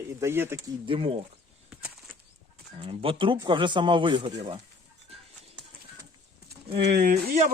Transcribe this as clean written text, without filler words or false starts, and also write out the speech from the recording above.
І дає такий димок. Бо трубка вже сама вигоріла. І я